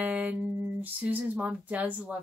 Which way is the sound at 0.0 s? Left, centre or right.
Right.